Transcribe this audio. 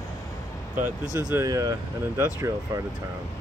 But this is an industrial part of town.